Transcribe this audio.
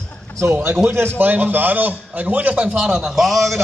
So, Alkoholtest beim Fahrer machen. Fahrer, genau.